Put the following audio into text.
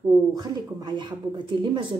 وخليكم معايا حبوباتي اللي مازال.